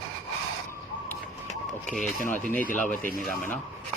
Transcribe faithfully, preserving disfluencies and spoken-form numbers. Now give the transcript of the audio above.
Okay ကျွန်တော်ဒီနေ့ဒီလောက်ပဲတင်ပြကြမယ်နော်။